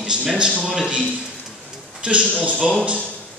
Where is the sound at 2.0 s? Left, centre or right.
Right.